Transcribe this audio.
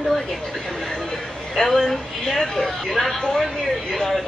Do I get to become an islander? Ellen, never. You're not born here. You're not an